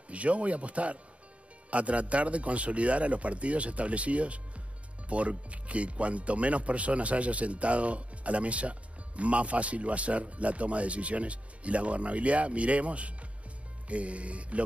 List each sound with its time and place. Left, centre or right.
0.1 s speech: right